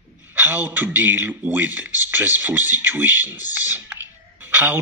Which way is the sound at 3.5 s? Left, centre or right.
Right.